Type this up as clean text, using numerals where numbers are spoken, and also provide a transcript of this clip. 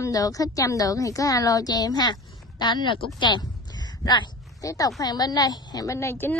Được, thích chăm được thì cứ alo cho em ha. Đó là cúc kèm. Rồi, tiếp tục hàng bên đây, hàng bên đây chính.